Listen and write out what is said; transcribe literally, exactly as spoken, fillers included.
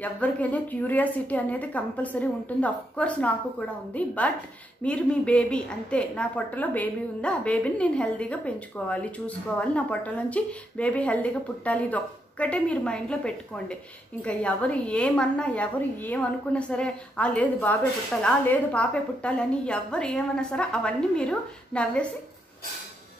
ఎవరికైనా క్యూరియాసిటీ అనేది కంపల్సరీ ఉంటుంది. అఫ్కోర్స్ నాకు కూడా ఉంది. బట్ మీరు మీ బేబీ అంతే, నా పొట్టలో బేబీ ఉందా, ఆ బేబీని నేను హెల్తీగా పెంచుకోవాలి, చూసుకోవాలి, నా పొట్టలోంచి బేబీ హెల్తీగా పుట్టాలి, ఇది ఒక్కటే మీరు మైండ్లో పెట్టుకోండి. ఇంకా ఎవరు ఏమన్నా ఎవరు ఏమనుకున్నా సరే, ఆ లేదు బాబే పుట్టాలి, ఆ లేదు పాపే పుట్టాలి అని ఎవరు ఏమన్నా సరే అవన్నీ మీరు నవ్వేసి.